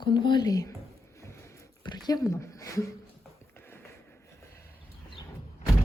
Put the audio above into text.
Конвалії. Приємно.